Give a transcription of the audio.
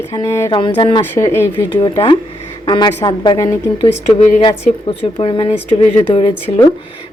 এখানে রমজান মাসের এই ভিডিওটা। আমার ছাদ বাগানে কিন্তু স্ট্রবেরি গাছে প্রচুর পরিমাণে স্ট্রবেরি ধরেছিল।